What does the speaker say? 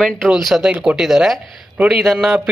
Rules ಅಂತ ಇಲ್ಲಿ ಕೊಟ್ಟಿದ್ದಾರೆ ನೋಡಿ. ಇದನ್ನು.